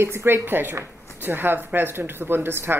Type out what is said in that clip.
It's a great pleasure to have the President of the Bundestag